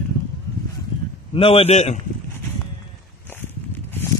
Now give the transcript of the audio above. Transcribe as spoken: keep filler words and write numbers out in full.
No, it didn't.